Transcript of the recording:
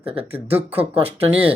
করতে দুঃখ কষ্ট নিয়ে।